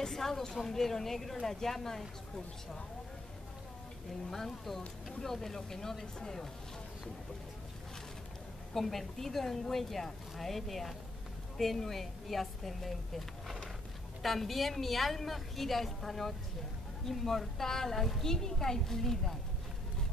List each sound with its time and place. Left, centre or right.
0.0 s a woman's voice: centre
4.3 s a woman's voice: centre
8.7 s a woman's voice: centre